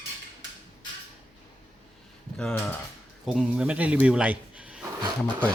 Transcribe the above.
ก็ คงไม่ได้รีวิวอะไร ถ้ามาเปิด